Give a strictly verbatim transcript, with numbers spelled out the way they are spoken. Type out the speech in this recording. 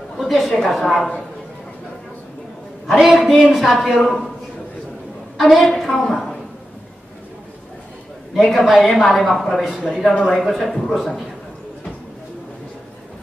उद्देश्यका साथ हरेक दिन साथीहरू अनेक ठाउँमा नेकपा एमालेमा प्रवेश गरिरहनु भएको छ ठूलो संख्यामा।